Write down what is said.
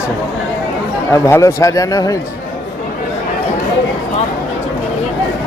আর ভালো সাজানো হয়েছে। সব কিছু মিলিয়ে।